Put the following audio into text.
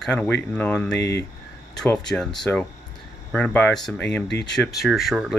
Kind of waiting on the 12th gen, so we're going to buy some AMD chips here shortly.